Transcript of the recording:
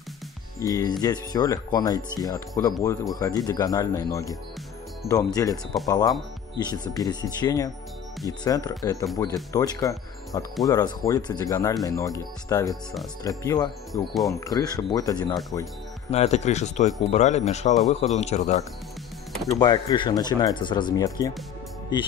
И здесь все легко найти, откуда будут выходить диагональные ноги. Дом делится пополам, ищется пересечение, и центр — это будет точка, откуда расходятся диагональные ноги. Ставится стропила, и уклон крыши будет одинаковый. На этой крыше стойку убрали, мешало выходу на чердак. Любая крыша начинается с разметки.